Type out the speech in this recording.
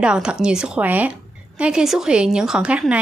Đoàn thật nhiều sức khỏe. Ngay khi xuất hiện những khoảnh khắc này.